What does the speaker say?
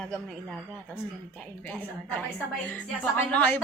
Ilaga mo ng ilaga, tapos kain, kain, kain, kain. Sabay, sabay, Baka sabay.